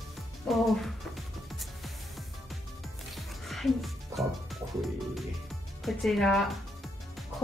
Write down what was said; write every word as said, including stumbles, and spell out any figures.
おー、はい。かっこいい。こちら。